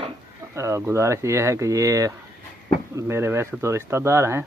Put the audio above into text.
गुजारिश ये है कि ये मेरे वैसे तो रिश्तेदार हैं।